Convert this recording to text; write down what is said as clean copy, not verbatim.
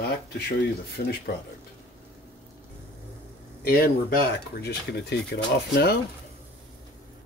Back to show you the finished product. And we're back. We're just going to take it off now.